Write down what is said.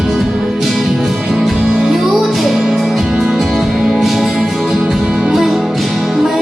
Люди. Ми.